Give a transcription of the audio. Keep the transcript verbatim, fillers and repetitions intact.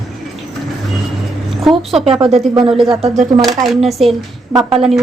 खूप सोप्या पद्धतीत बनवले जातात. जर तुम्हाला टाईम नसेल, बाप्पाला निवड.